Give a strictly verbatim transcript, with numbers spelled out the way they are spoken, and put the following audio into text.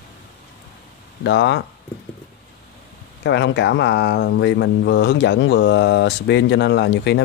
Đó, các bạn thông cảm là vì mình vừa hướng dẫn vừa spin cho nên là nhiều khi nó.